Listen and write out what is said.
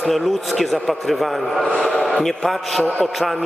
Ludzkie zapatrywanie. Nie patrzą oczami.